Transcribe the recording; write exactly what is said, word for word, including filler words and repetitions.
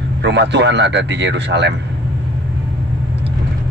Rumah Tuhan ada di Yerusalem.